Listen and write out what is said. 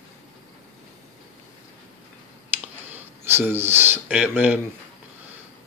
This is Ant-Man.